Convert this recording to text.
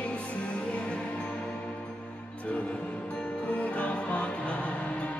思念，得不到花开。